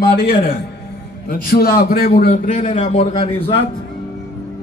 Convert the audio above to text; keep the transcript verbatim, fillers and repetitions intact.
Manieră. În ciuda vremurilor grele ne-am organizat.